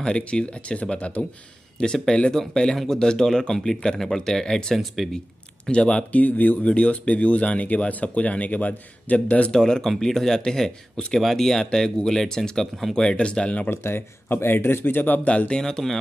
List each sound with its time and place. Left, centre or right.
0.0 s speech: left; by 5.2 s centre
5.7 s speech: centre
6.1 s speech: left
6.6 s speech: left
9.5 s speech: centre
11.1 s speech: centre; by 13.7 s left
13.7 s speech: left; by 16.0 s centre